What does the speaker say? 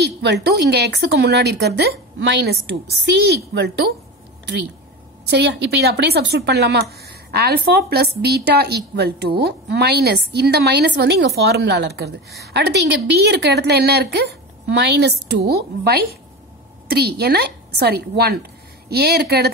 Equal to இங்க எக்ஸுக்கு முன்னாடி இருக்கிறது -2, c equal to 3. சரியா? இப்போ இதை அப்படியே சப்ஸ்டியூட் பண்ணலாமா? Alpha plus beta equal to minus, இந்த மைனஸ் வந்து இங்க ஃபார்முலால இருக்கிறது. அடுத்து இங்க b இருக்க இடத்துல என்ன இருக்கு? -2 by 3, ஏன்னா சாரி 1, a இருக்க இடத்துல.